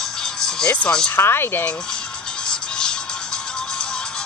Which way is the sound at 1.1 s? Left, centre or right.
Left.